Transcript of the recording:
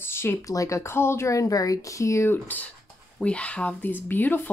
Shaped like a cauldron, very cute. We have these beautiful